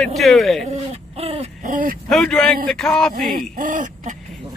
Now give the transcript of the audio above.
To it? Who drank the coffee?